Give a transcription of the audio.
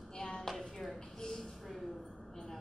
And if you're a K through, you know,